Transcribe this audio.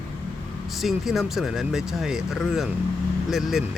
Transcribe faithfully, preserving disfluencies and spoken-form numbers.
สิ่งที่นำเสนอนั้นไม่ใช่เรื่องเล่นๆ